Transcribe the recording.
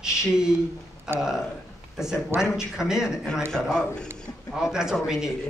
She said, why don't you come in? And I thought, oh, that's all we need.